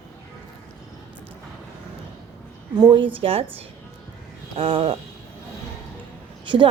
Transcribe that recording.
মরিচ গাছ। শুধু।